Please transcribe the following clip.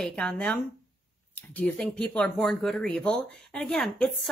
Take on them. Do you think people are born good or evil? And again, it's